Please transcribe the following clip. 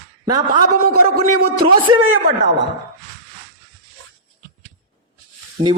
నా పాపము కొరకు నీవు త్రోసివేయబడ్డావా? నీవు.